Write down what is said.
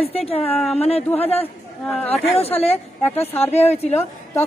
থেকে মানে 2018 সালে একটা সার্ভে হয়েছিল।